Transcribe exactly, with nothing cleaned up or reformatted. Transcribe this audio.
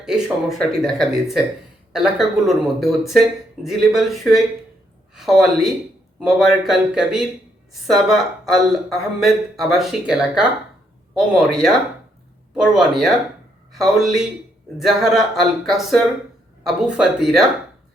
এই সমস্যাটি দেখা দিয়েছে। এলাকাগুলোর মধ্যে হচ্ছে জিলিবাল শুয়েক, হাওয়ালি, মোবারক আল কবির, সাবা আল আহমেদ আবাসিক এলাকা, ওমরিয়া, পরওয়ানিয়া, হাওলি, জাহারা আল কাসর, আবু ফাতিরা।